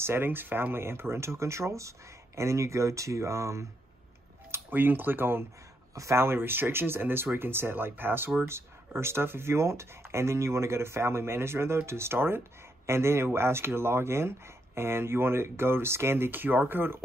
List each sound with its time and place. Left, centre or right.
0.0 s speech: right
4.5 s speech: right
5.9 s speech: right